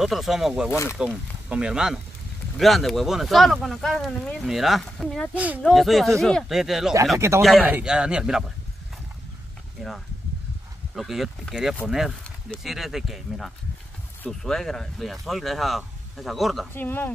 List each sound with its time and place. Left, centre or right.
0.0 s speech: centre
2.6 s speech: centre
5.3 s speech: right
5.7 s speech: centre
6.5 s speech: centre
7.2 s speech: right
7.8 s speech: centre
9.8 s speech: centre
11.0 s speech: centre
16.7 s speech: left